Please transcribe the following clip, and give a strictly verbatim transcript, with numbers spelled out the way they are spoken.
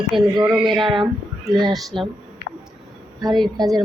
দেখেন গরমের আরাম নিয়ে আসলাম। বাড়ির কাজের।